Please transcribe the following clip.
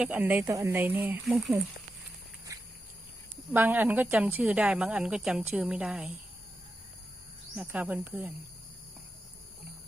จักอันใดต่ออันใดแน่โมโห บางอันก็จำชื่อได้ บางอันก็จำชื่อไม่ได้ นะคะเพื่อนๆ